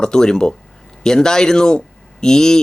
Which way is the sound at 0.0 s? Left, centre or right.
Centre.